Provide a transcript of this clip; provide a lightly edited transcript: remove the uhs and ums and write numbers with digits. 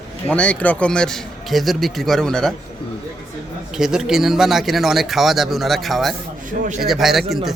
অনেক রকমের খেজুর বিক্রি করে ওনারা। খেজুর কিনেন বা না কিনেন অনেক খাওয়া যাবে, ওনারা খাওয়ায়। এই যে ভাইরা কিনতে।